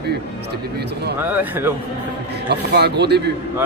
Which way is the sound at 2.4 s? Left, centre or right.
Right.